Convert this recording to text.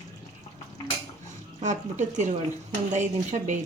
ಹಾಕ್ಬಿಟ್ಟು ತಿರುವೋಣ. ಒಂದು 5 ನಿಮಿಷ ಬೇಯಲಿ.